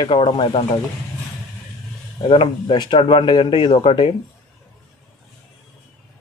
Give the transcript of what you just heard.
అవ్వడం అవుతుంటుంది. ఏదైనా బెస్ట్ అడ్వాంటేజ్ అంటే ఇది ఒకటి.